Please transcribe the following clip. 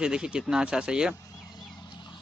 देखिए कितना अच्छा से ये।